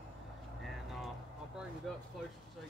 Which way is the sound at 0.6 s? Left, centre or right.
Centre.